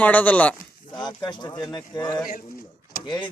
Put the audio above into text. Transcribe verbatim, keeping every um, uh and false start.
ಮಾಡೋದಿಲ್ಲ. ಸಾಕಷ್ಟು ಜನಕ್ಕೆ ಹೇಳಿ.